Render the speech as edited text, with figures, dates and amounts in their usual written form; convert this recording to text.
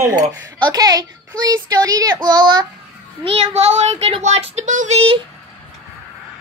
Lola. Okay, please don't eat it, Lola. Me and Lola are gonna watch the movie.